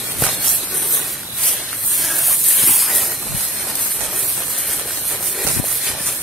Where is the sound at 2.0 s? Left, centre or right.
Centre.